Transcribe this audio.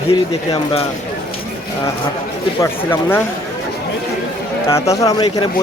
ভিড় দেখে আমরা হাঁটতে পারছিলাম না। তাছাড়া আমরা এখানে।